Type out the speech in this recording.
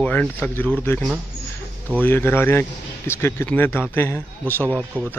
And तक ज़रूर देखना। तो ये गरारियाँ किसके कितने दांते हैं वो सब आपको बता।